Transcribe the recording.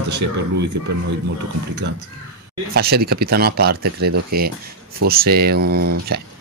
Sia per lui che per noi molto complicata. Fascia di capitano a parte, credo che fosse cioè,